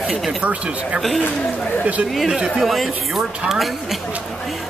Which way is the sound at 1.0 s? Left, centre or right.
Centre.